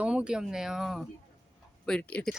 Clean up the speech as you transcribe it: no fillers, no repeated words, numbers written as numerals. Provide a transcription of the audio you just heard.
너무 귀엽네요. 뭐 이렇게.